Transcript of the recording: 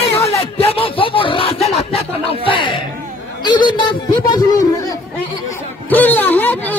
Sinon, les démons vont vous raser la tête en enfer. Even those demons will kill your head.